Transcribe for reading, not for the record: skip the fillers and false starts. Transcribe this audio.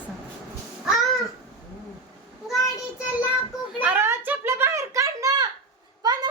गाडीचं लॉक उघडा. अरे, चपला बाहेर काढ ना. 50.